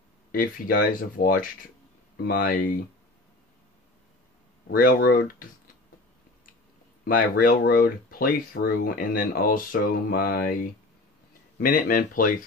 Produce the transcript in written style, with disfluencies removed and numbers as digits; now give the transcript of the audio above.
If you guys have watched my railroad playthrough and then also my Minutemen playthrough.